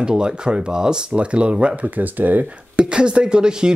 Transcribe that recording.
Like crowbars, like a lot of replicas do, because they've got a huge